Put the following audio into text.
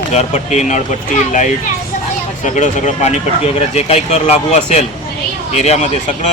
घरपट्टी, नळपट्टी, लाईट, सगळं सगळं पाणीपट्टी वगैरे जे काही कर लागू असेल एरियामध्ये सगळं.